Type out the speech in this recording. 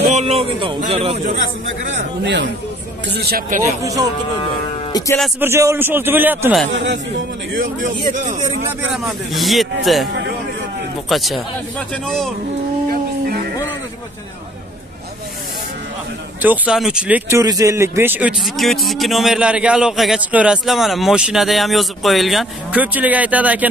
Uni ham qizil shapkani ham. 66 bo'ldi. Ikkalasi bir joy 66 bo'lyaptimi? Yo'q, yo'q. 7 beringlar beraman dedi. 7. Buqacha. 93lik 455 32 32 nomerlariga aloqaga chiqaverasizlar. Mana mashinada ham yozib qo'yilgan. Ko'pchilik aytadi aka.